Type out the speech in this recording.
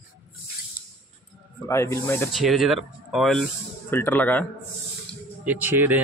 Fly wheel में इधर छेद है, जिधर ऑयल फिल्टर लगा है, ये छेद है।